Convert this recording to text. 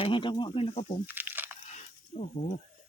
ให้เจ้าเงาะด้วยนะครับผม โอ้โห